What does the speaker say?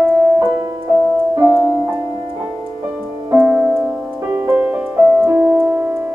(no speech)